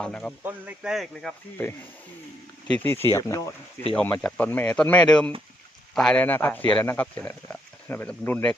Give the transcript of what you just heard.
นะครับ ต้นแรกๆเลยครับที่ ที่เสียบนะ ยอด ที่เอามาจากต้นแม่ ต้นแม่เดิมตายแล้วนะครับ เสียแล้วนะครับเสียแล้วเป็นรุ่นแรก